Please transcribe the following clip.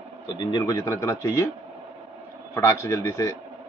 तो जिन जिन को जितना जितना चाहिए फटाक से जल्दी से।